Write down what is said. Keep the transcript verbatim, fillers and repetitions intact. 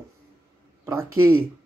Para quê?